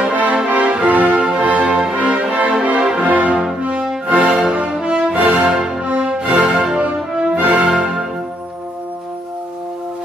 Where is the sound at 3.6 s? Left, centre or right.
Right.